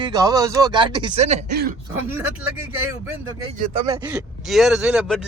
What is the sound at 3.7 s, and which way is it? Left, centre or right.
Speech, centre.